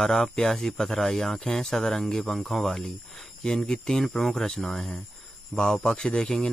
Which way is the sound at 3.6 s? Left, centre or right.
Centre.